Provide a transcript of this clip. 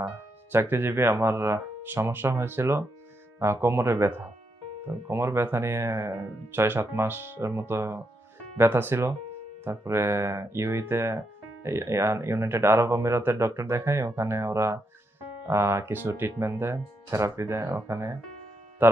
চাকরিজীবী। আমার সমস্যা হয়েছিল কোমরে ব্যথা। তো কোমর ব্যথা নিয়ে 6-7 মাসের মতো ব্যথা ছিল। তারপরে ইউএইতে, ইউনাইটেড আরব আমিরাতের ডক্টর দেখাই, ওখানে ওরা কিছু ট্রিটমেন্ট দেয়, থেরাপি দেয় ওখানে।